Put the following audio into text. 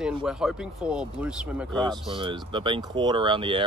And we're hoping for blue swimmer crabs. Blue swimmers. They've been caught around the